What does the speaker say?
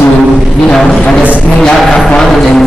To, I guess hang out, have fun, and